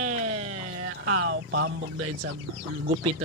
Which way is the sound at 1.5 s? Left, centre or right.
Right.